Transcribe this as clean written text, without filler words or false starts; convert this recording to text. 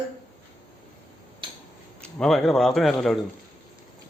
അമ്മ ഭയങ്കര പ്രാർത്ഥനയായിരുന്നല്ലോ അവിടെ നിന്ന്.